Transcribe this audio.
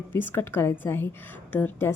Piece cut करायचं आहे. तर त्या.